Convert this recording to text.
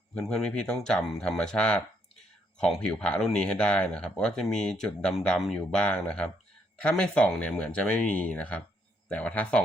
เพื่อนๆพี่ๆต้องจำธรรมชาติ ของผิวพระรุ่นนี้ให้ได้นะครับ ก็จะมีจุดดำๆอยู่บ้างนะครับ ถ้าไม่ส่องเนี่ยเหมือนจะไม่มีนะครับ แต่ว่าถ้าส่อง